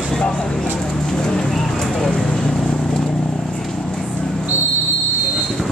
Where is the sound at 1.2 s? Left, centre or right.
Left.